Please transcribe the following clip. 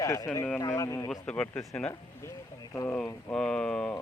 আমি বুঝতে পারতেছি না। তো।